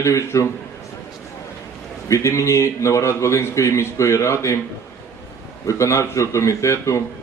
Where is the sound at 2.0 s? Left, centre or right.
Left.